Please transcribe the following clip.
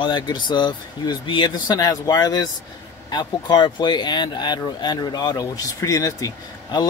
All that good stuff. USB. And this one has wireless Apple CarPlay and Android Auto, which is pretty nifty. I